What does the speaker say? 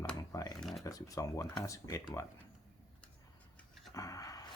ลังไฟน่าจะ 12 โวลต์ 51 วัตต์